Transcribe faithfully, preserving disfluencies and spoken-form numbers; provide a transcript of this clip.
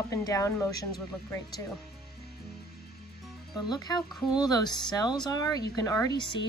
Up and down motions would look great too. But look how cool those cells are. You can already see.